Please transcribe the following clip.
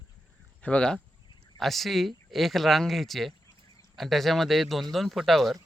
हे बघा, अशी एक रांग घ्यायची आहे आणि त्याच्यामध्ये 2-2 फुटावर.